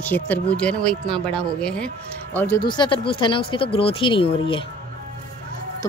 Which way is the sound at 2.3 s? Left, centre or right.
Centre.